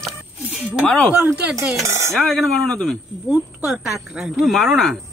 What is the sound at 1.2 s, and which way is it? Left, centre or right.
Speech, right.